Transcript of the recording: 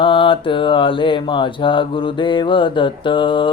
आले माझ्या गुरुदेव दत्त.